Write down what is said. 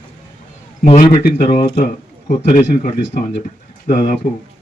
మొదలుపెట్టిన తర్వాత కొత్త రేషన్ కార్డులు ఇస్తామని చెప్పి దాదాపు.